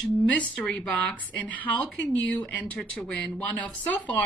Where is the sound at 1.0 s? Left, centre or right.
Centre.